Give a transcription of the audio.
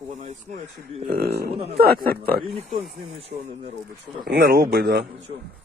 Вона існує, чи вона незаконна. Так. І ніхто з ним нічого не робить. Що Не робить, да. Нічого.